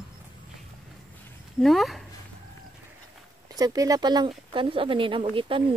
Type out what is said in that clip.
No? Bisag pila pa lang kano sa ba ni namo gitan.